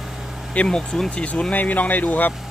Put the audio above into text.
M6040 ให้พี่น้องได้ดูครับ